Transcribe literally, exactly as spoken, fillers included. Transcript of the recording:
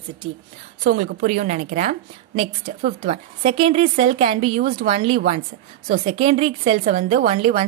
So உங்களுக்கு புரியும்னு நினைக்கிறேன். Next fifth one, secondary cell can be used only once. So secondary செல்ஸை வந்து only once.